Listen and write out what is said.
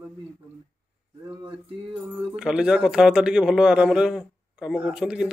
ବି ହେଇପାରୁନି। ମୁଁ ଏତିକି ଅନୁରୋଧ କରୁଛି। ଖାଲି ଯାହା କଥାବାର୍ତ୍ତା ଟିକେ ଭଲ ଆରାମରେ କାମ କରୁଛନ୍ତି କିନ୍ତୁ।